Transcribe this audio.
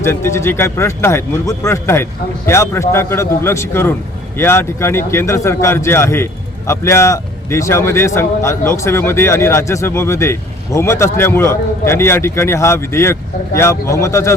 जनतेचे जे काही प्रश्न आहेत, मूलभूत प्रश्न आहेत, त्या प्रश्नाकडे दुर्लक्ष करून या ठिकाणी केंद्र सरकार जे आहे, आपल्या देशामध्ये लोकसभेमध्ये आणि राज्यसभेमध्ये बहुमत असल्यामुळं त्यांनी या ठिकाणी हा विधेयक या बहुमताच्या.